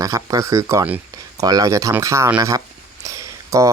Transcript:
นะครับ ก็คือก่อนเราจะทำข้าวนะครับ ก็